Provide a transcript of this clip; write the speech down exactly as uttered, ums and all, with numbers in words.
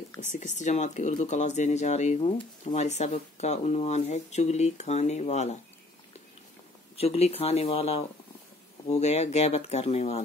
Sixth जमात की Urdu class देने जा रही हूँ। हमारे सबक का उन्वान है चुगली खाने वाला। चुगली खाने वाला हो गया गैबत करने वाला।